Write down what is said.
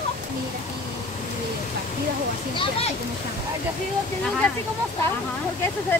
Mira, y partidas o así, así como están. Yo sí digo que así como están, porque eso se